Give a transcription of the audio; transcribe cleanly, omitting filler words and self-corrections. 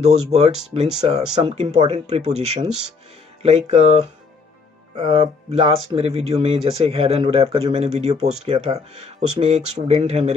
Those words means some important prepositions like last मेरे video में जैसे had and would have का जो मैंने वीडियो पोस्ट किया था, उसमें एक स्टूडेंट है मेरे।